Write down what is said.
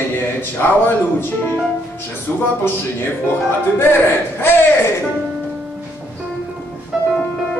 Ciała ludzi przesuwa po szynie włochaty beret. Hej!